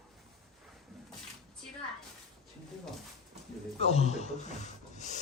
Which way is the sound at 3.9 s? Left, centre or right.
Left.